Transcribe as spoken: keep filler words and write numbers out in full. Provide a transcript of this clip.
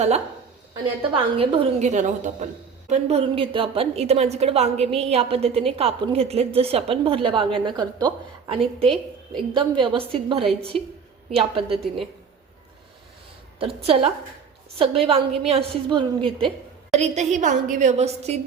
चला, आणि आता वांगे भरून घेणार आहोत आपण. पण भरून घेतो आपण. इथं माझ्याकडे वांगे मी या पद्धतीने कापून घेतलेत, जसे आपण भरल्या वांग्यांना करतो, आणि ते एकदम व्यवस्थित भरायची या पद्धतीने. तर चला, सगळे वांगे मी अशीच भरून घेते. तर इथं ही वांगी व्यवस्थित.